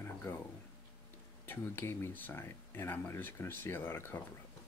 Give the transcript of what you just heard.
Gonna go to a gaming site and I'm just gonna see a lot of cover up.